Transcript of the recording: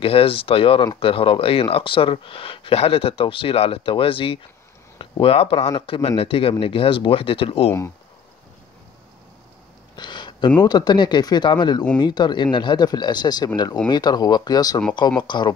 الجهاز تيارا كهربائيا أكثر في حالة التوصيل على التوازي، ويعبر عن القيمة الناتجة من الجهاز بوحدة الأوم. النقطة الثانية كيفية عمل الأوميتر. إن الهدف الأساسي من الأوميتر هو قياس المقاومة الكهربائية.